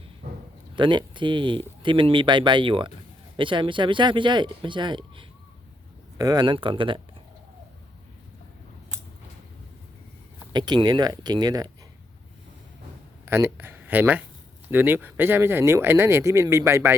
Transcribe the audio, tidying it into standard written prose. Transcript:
ตัวนี้ที่มันมีใบอยู่อ่ะไม่ใช่ไม่ใช่ไม่ใช่ไม่ใช่ไม่ใช่ เอออันนั้นก่อนก็ได้ ไอ้กิ่งนี้ด้วยกิ่งนี้ด้วย อันนี้เห็นไหมดูนิ้วไม่ใช่ไม่ใช่นิ้วไอ้นั่นเนี่ยที่มันมีใบ